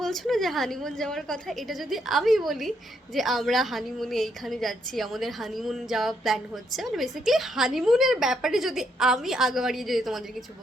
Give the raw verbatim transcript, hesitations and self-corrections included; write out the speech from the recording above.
বলছো না যে হানিমুন যাওয়ার কথা, এটা যদি আমি বলি যে আমরা হানিমুনে এইখানে যাচ্ছি, আমাদের হানিমুন যাওয়া প্ল্যান হচ্ছে, মানে বেসিক্যালি হানিমুনের ব্যাপারে যদি আমি আগে বাড়িয়ে যদি তোমাদের কিছু।